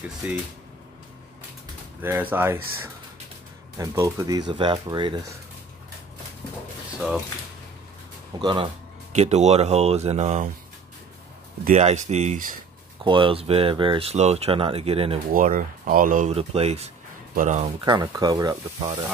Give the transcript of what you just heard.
You can see there's ice in both of these evaporators. So I'm gonna get the water hose and deice these coils very, very slow. Try not to get any water all over the place. But we kind of covered up the pot.